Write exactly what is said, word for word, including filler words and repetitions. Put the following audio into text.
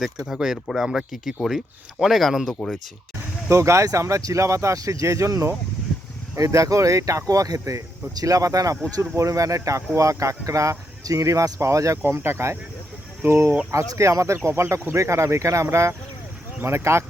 দেখতে থাকো এরপরে আমরা কি কি করি, অনেক আনন্দ করেছি। তো গাইস, আমরা চিলাপাতা আসছি যে জন্য, এই দেখো এই টাকোয়া খেতে। তো চিলাপাতায় না প্রচুর পরিমাণে টাকোয়া, কাঁকড়া, চিংড়ি মাছ পাওয়া যায় কম টাকায়। তো আজকে আমাদের কপালটা খুবই খারাপ, এখানে আমরা মানে কাক।